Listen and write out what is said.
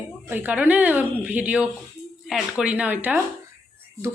ওই কারণে video add করি না ওইটা।